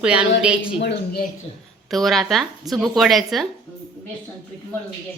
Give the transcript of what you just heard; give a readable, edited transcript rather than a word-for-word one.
उकळी आणून द्यायची. मळून घ्यायचं. तर आता चुबूक वड्याचं. बेसन पीठ मळून घ्यायचं.